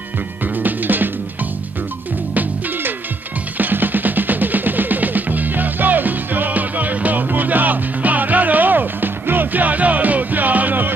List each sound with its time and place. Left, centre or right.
0.6 s music: right
3.5 s music: right